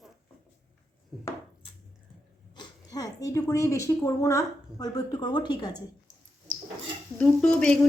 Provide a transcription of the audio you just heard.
হ্যাঁ, এইটুকুনি বেশি করব না, অল্প একটু করবো, ঠিক আছে। দুটো বেগুন।